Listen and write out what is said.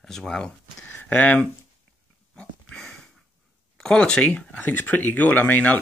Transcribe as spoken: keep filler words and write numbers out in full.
as well. Um, quality, I think it's pretty good. I mean,